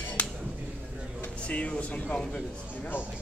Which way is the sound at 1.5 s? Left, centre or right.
Left.